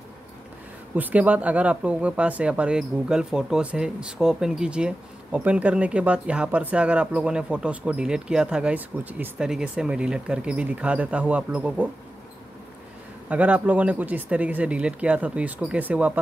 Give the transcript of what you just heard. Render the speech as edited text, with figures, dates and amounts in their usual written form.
उसके बाद अगर आप लोगों के पास यहाँ पर एक गूगल फ़ोटोज़ है, इसको ओपन कीजिए। ओपन करने के बाद यहाँ पर से अगर आप लोगों ने फ़ोटोज़ को डिलीट किया था गाइस, कुछ इस तरीके से मैं डिलीट करके भी दिखा देता हूँ आप लोगों को। अगर आप लोगों ने कुछ इस तरीके से डिलीट किया था तो इसको कैसे वापस